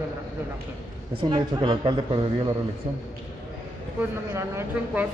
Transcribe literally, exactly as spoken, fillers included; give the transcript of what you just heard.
De la, de la gente. Es un hecho que el alcalde perdería la reelección. Pues no, mira, no he hecho encuestas.